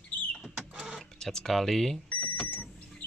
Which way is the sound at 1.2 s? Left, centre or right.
Centre.